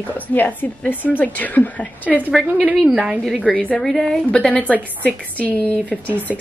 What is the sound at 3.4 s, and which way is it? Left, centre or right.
Speech, left.